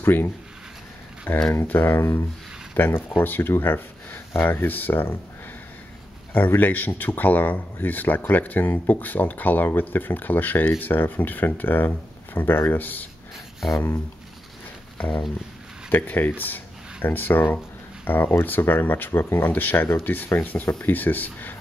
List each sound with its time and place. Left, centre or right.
0.0 s speech: left
1.5 s speech: left
6.3 s speech: left
13.7 s speech: left
15.0 s speech: centre
15.9 s speech: left